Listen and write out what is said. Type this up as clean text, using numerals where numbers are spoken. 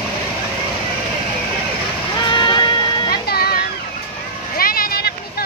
Dandan! Wala na, anak nito.